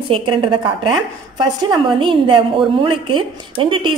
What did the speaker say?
சேர்க்குறன்றதை காட்டுறேன். ஃபஸ்ட்டு நம்ம வந்து இந்த ஒரு மூளைக்கு 2 டீ.